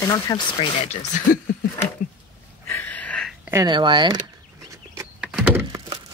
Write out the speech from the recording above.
They don't have sprayed edges. Anyway.